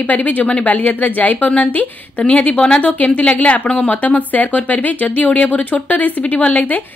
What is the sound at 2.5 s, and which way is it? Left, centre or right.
Speech, left.